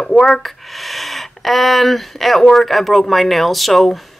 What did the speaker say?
Work, and at work I broke my nail, so.